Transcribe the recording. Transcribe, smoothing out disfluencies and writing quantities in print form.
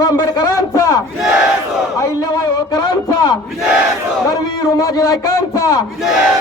आंबेडकरांचा, अहिल्याबाई होळकरांचा, नरवीर उमाजी नायकांचा.